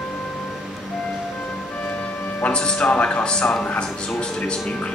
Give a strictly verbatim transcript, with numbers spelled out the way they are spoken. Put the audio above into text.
Once a star like our Sun has exhausted its nuclear